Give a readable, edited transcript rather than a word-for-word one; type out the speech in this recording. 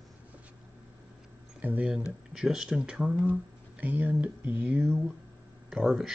And then Justin Turner and Yu Darvish.